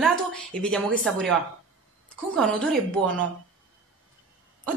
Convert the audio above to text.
Lato e vediamo che sapore ha. Comunque ha un odore buono.